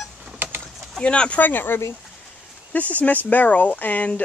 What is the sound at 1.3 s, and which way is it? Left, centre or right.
Speech, left.